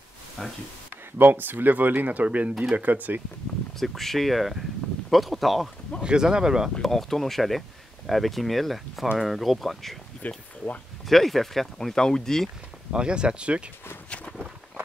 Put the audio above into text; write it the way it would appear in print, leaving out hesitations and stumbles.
Ok. Bon, si vous voulez voler notre Airbnb, le code c'est. On s'est couché pas trop tard, raisonnablement. On retourne au chalet avec Emile, faire un gros brunch. Il fait froid. C'est vrai qu'il fait fret. On est en hoodie, en vrai, ça tuque.